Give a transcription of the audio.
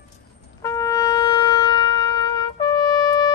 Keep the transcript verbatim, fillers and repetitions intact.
(no speech)